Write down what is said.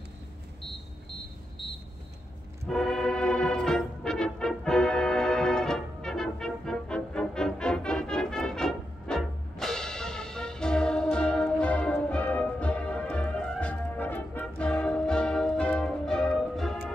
(no speech)